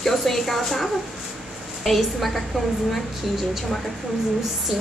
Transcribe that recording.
Que eu sonhei que ela tava. É esse macacãozinho aqui, gente. É um macacãozinho.